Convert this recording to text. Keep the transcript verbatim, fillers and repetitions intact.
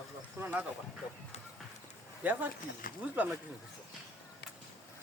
শোনা না, যাও যাও। ব্যাপার কি বুঝলাম না কিছু কিছু।